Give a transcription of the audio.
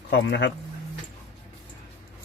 คอมนะครับ